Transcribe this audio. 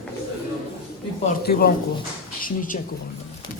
Bir parti banko. Şimdi çek oğlum.